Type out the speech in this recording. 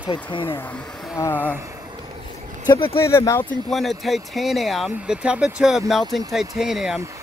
Titanium. Typically the melting point of titanium, the temperature of melting titanium